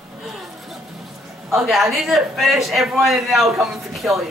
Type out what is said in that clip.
Okay, I need to finish everyone and then I'll come to kill you.